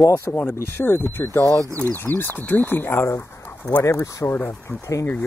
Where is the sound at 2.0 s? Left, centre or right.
Left.